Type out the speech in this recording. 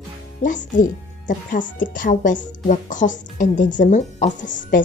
Lastly, the plastic car waste will cause endangerment of species.